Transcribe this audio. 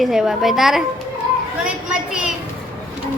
આવ્યા. ભાઈ, તારે? ગણિતમાંથી.